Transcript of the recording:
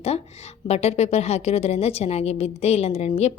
Butter paper ಹಾಕಿರೋದ್ರಿಂದ ಚೆನ್ನಾಗಿ ಬಿದ್ದಿದೆ, ಇಲ್ಲಾಂದರೆ ನಿಮಗೆ.